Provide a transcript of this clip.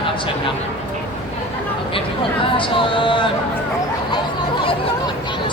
ครับเชิญครับ โอเคที่65เชิญ